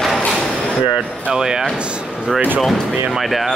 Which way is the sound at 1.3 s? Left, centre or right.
Centre.